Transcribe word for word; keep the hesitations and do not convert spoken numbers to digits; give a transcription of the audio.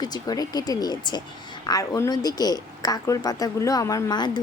কুচি করে কেটে নিয়েছে। আর অন্যদিকে কাঁকরোল পাতাগুলো আমার মা।